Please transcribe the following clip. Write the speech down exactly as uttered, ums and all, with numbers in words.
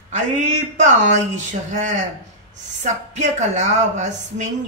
அல்ப ஆயுஷக சப்யகலாவஸ்மின்.